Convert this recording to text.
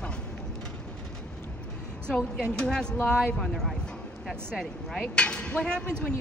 So, and who has live on their iPhone? That setting, right? What happens when you